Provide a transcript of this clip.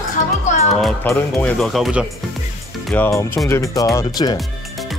가볼 거야. 어, 다른 공에도 가보자. 야, 엄청 재밌다. 그치?